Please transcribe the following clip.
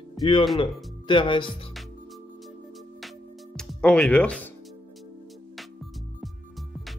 Urne terrestre en reverse.